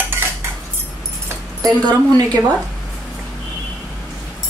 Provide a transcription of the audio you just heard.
तेल गर्म होने के बाद।